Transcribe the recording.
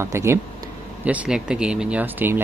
The game. Just select the game in your Steam.